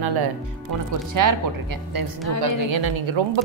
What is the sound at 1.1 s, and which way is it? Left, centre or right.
A woman's voice, right.